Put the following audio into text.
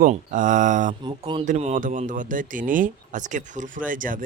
এবং মুখ্যমন্ত্রী মমতা বন্দ্যোপাধ্যায় তিনি আজকে ফুরফুরায় যাবে।